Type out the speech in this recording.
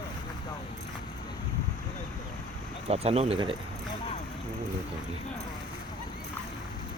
จอดชั้นโน้นเลยก็ได้ โอ้เลยจอดนี่